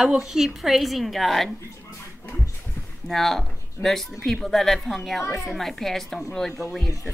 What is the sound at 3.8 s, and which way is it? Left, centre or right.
Speech, left.